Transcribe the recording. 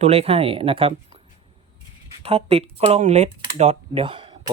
ตัวเลขให้นะครับ ถ้าติดกล้อง red dot เดี๋ยว